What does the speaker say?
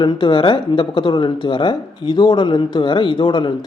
Length வேறு, இந்த பக்கத்தோட length வேறு, இதோட லென்த்து வேறு, இதோட லென்த்து.